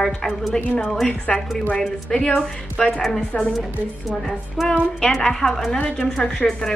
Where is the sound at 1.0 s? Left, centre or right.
Centre.